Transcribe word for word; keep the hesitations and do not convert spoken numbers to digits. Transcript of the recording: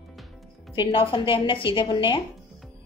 फिर नौ फंदे हमने सीधे बुनने हैं।